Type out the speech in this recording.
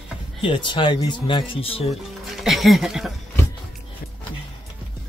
Yeah, Chinese maxi shirt.